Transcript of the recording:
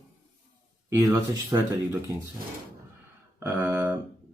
І 24 рік до кінця.